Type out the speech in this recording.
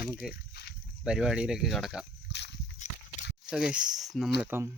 നമുക്ക് പരിപാടിയിലേക്ക് കടക്കാം. സോ ഗൈസ്, നമ്മളിപ്പം